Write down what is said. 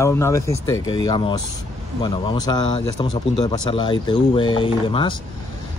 Una vez esté, que digamos, bueno, ya estamos a punto de pasar la ITV y demás.